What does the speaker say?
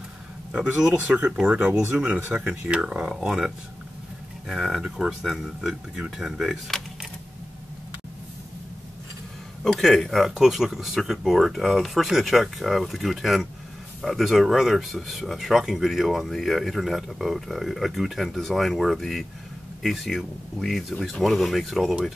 There's a little circuit board. We'll zoom in a second here on it, and of course then the Guten base. Okay, close look at the circuit board. The first thing to check with the Guten, there's a rather shocking video on the internet about a Guten design where the AC leads, at least one of them makes it all the way to